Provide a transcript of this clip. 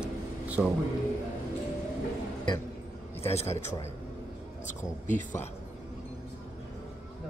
So, again, you guys got to try it. It's called Beef Pho.